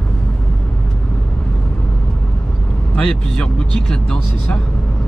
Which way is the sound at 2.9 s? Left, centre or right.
Centre.